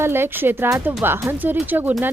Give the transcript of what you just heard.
क्षेत्रात वाहन चोरीच्या गुन्ह्या.